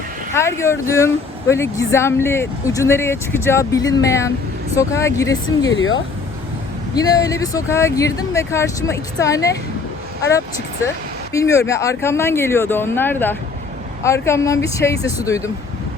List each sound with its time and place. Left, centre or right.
0.3 s speech: centre
5.7 s speech: left
6.9 s speech: centre
10.8 s speech: centre